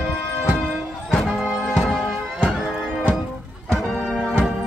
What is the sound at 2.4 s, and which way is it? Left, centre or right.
Music, centre.